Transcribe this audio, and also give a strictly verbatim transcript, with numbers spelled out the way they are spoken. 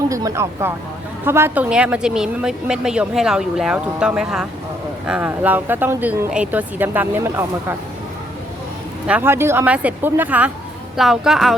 ดึงมันออกก่อน เพราะว่าตรงเนี้ยมันจะมีเม็ดมะยมให้เราอยู่แล้วถูกต้องไหมคะ อ่าเราก็ต้องดึงไอ้ตัวสีดำๆเนี่ยมันออกมาก่อน นะพอดึงออกมาเสร็จปุ๊บนะคะ เราก็เอา